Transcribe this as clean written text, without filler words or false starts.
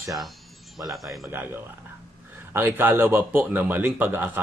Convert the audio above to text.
Siya, wala tayong magagawa. Ang ikalawa po na maling pag-aakala.